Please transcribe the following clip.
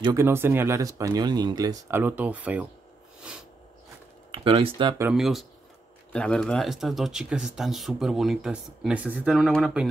Yo que no sé ni hablar español ni inglés, hablo todo feo. Pero ahí está, pero amigos, la verdad, estas dos chicas están súper bonitas. Necesitan una buena peinada.